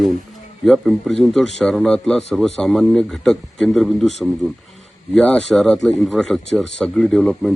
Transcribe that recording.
घेऊन या पिंपरी चिंचवड शहरातला सर्वसामान्य घटक केंद्रबिंदू समजून या शहरातलं इन्फ्रास्ट्रक्चर, सगळी डेव्हलपमेंट.